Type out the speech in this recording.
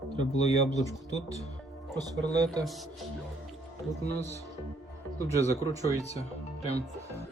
Треба було яблучко тут просверлити. Тут у нас тут вже закручується. Прям.